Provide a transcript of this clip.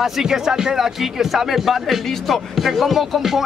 Así que salte de aquí, que sabes, vas de listo. Te como con.